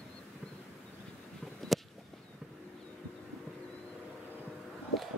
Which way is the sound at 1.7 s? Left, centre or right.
Centre.